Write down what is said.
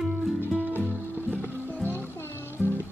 Selesai.